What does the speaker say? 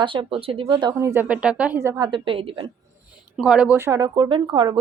বাসায় পৌঁছে দিব, তখন হিজাবের টাকা হিজাব হাতে পেয়ে দিবেন। ঘরে বসে অর্ডার করবেন, ঘরে।